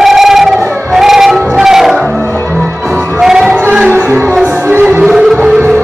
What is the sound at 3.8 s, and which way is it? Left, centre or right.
Music, right.